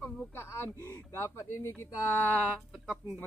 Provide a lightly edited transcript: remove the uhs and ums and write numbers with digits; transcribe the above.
Pembukaan dapat ini kita petok teman.